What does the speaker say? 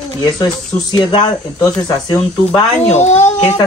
Y eso es suciedad. Entonces hace un tu baño. ¿Qué está